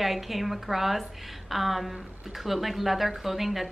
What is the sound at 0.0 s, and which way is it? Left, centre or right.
Speech, centre.